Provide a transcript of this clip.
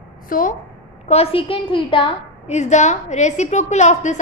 So cosecant theta is the reciprocal of the